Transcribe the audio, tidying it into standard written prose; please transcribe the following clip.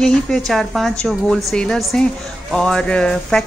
यहीं पे 4-5 होलसेलर्स हैं और।